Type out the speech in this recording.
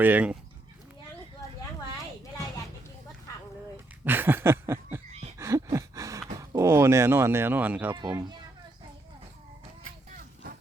เอง เลี้ยงตัวเลี้ยงไว้ เวลาอยากจะกินก็ถังเลย โอ้แน่นอนแน่นอนครับผม